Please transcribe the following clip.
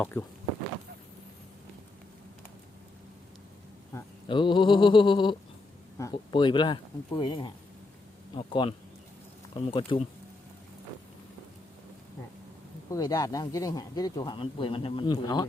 อกอยู่ โอ้โห เปื่อยไปละ มันเปื่อยนี่ฮะ เอาก่อน ก่อนมันก่อนจุ่ม เปื่อยดาดนะ มันจะได้หา จะได้จูหา มันเปื่อย มันเปื่อย เอา